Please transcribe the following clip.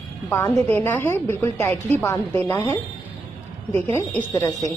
बांध देना है, बिल्कुल टाइटली बांध देना है। देख रहे हैं इस तरह से।